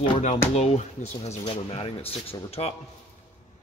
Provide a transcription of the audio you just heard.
Floor down below. This one has a rubber matting that sticks over top.